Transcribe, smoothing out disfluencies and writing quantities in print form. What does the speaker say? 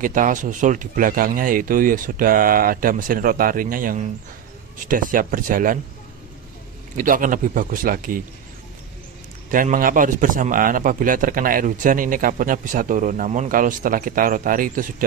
Kita susul di belakangnya, yaitu ya sudah ada mesin rotarinya yang sudah siap berjalan, itu akan lebih bagus lagi. Dan mengapa harus bersamaan? Apabila terkena air hujan ini kapurnya bisa turun. Namun kalau setelah kita rotari itu